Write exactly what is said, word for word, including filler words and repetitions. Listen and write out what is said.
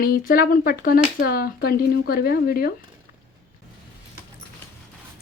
आणि चला, आपण पटकनच कंटिन्यू करूया व्हिडिओ.